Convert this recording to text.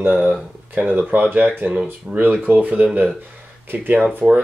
Kind of the project, and it was really cool for them to kick down for us.